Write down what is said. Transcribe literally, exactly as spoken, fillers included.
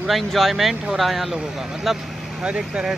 पूरा इंजॉयमेंट हो रहा है यहाँ लोगों का, मतलब हर एक तरह।